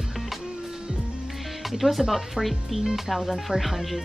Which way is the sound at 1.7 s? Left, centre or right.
Centre.